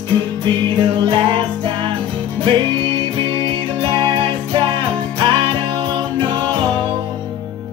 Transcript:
Could be the last time, maybe the last time, I don't know.